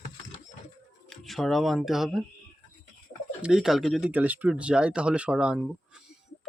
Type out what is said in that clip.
সরাও আনতে হবে। দেখি কালকে যদি গ্যালিফ স্ট্রিট যাই তাহলে সরা আনবো।